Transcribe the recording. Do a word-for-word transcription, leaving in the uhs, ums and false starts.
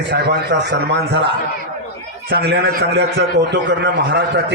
साहेबांचा सन्मान झाला. चांगल्यानं चांगल्याचं कौतुक करणं महाराष्ट्रातील.